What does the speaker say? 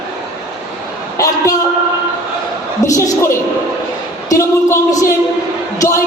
একটা বিশেষ করে তৃণমূল কংগ্রেসের জয়।